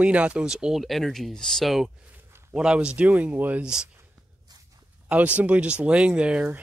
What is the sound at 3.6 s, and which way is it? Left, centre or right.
Speech, centre.